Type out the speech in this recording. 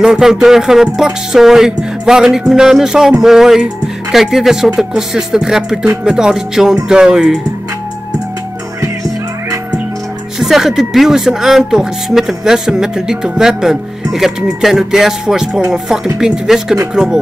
Dan kan ik doorgaan op pakzooi. Waren niet mijn naam is al mooi. Kijk, dit is wat een consistent rapper doet met al die John Doe. Ze zeggen debiel is een aantocht. Smith Wesson met een lethal weapon. Ik heb die Nintendo DS voorsprong, een fucking pint wiskundeknobbel.